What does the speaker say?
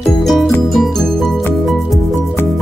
(no speech)